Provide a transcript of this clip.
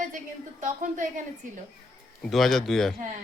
হয়েছে, কিন্তু তখন তো এখানে ছিল। 2002-এ। হ্যাঁ।